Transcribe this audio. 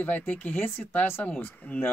Vai ter que recitar essa música.